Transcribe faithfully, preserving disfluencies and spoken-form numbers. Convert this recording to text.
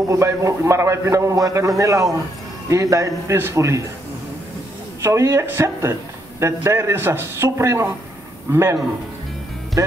Marabai Pinang. He died peacefully. So he accepted that there is a supreme man.